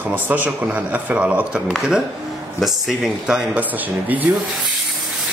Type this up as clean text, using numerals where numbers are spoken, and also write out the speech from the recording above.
15 كنا هنقفل على أكتر من كده، بس saving time بس عشان الفيديو.